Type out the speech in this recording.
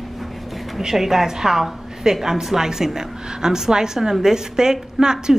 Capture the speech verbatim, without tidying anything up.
Let me show you guys how thick I'm slicing them. I'm slicing them this thick, not too